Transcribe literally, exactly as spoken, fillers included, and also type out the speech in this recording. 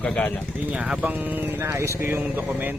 Gagana. Yun nga, habang inaayos ko yung dokumento,